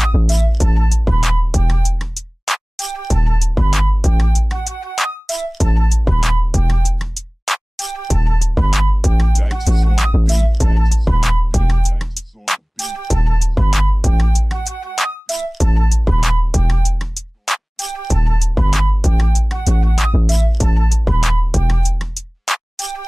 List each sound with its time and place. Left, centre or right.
0.3 s music: centre